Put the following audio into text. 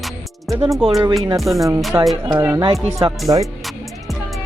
Ganda ng colorway na to ng Nike Sock Dart.